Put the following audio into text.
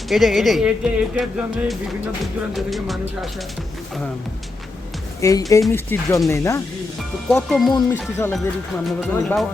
এটাই। এটার জন্যই বিভিন্ন দূর দূরান্ত থেকে মানুষ আসে। হ্যাঁ, এই মিষ্টির জন্যেই না? তো কত মন মিষ্টি চলে যে এরকম আপনাদের বা?